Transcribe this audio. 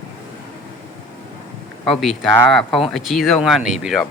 ဟုတ်ပြီ၊ဒါကဖုန်းအကြီးဆုံးကနေပြီးတော့